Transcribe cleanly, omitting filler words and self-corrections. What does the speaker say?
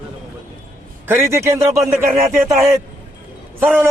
खरेदी केंद्र बंद करण्यात येत आहेत. सर्व.